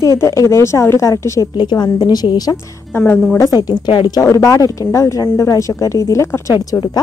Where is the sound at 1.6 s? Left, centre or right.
Left.